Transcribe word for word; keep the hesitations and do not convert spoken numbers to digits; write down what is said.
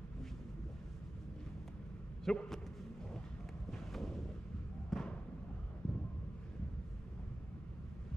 Zo.